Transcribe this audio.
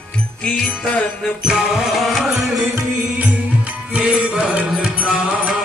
की तन प्राण की, केवल प्राण।